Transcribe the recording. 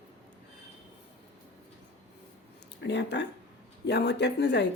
आणि आता या मोत्यातनं जायचं.